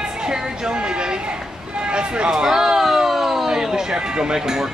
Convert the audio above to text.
It's carriage only, baby. That's where the Oh. Hey, at least you have to go make them work.